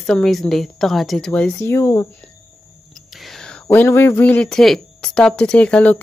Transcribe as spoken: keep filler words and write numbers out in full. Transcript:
Some reason they thought it was you. When we really take stop to take a look.